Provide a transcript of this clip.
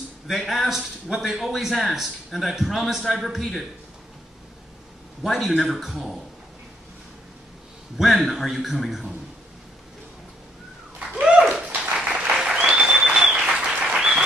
They asked what they always ask, and I promised I'd repeat it. Why do you never call? When are you coming home?